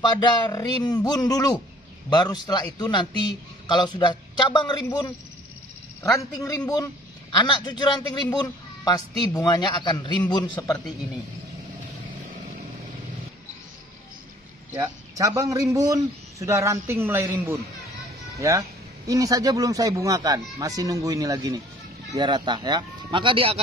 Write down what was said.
Pada rimbun dulu. Baru setelah itu nanti kalau sudah cabang rimbun, ranting rimbun, anak cucu ranting rimbun, pasti bunganya akan rimbun seperti ini. Ya, cabang rimbun sudah ranting mulai rimbun. Ya, ini saja belum saya bungakan, masih nunggu ini lagi nih biar rata ya. Maka dia akan